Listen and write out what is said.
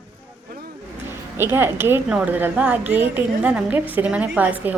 ಈಗ ಗೇಟ್ ನೋಡಿದ್ರಲ್ವ, ಆ ಗೇಟಿಂದ ನಮಗೆ ಸಿರಿಮನೆ ಫಾಲ್ಸ್ಗೆ.